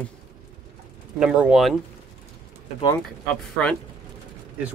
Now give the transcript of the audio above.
Number one, the bunk up front is